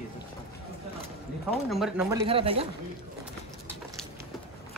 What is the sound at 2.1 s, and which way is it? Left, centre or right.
Speech, centre.